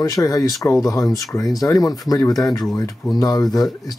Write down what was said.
I want to show you how you scroll the home screens. Now, anyone familiar with Android will know that it's